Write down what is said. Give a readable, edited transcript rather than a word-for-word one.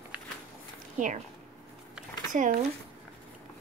Here. So,